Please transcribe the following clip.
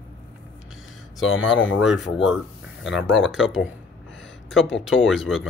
So I'm out on the road for work, and I brought a couple toys with me.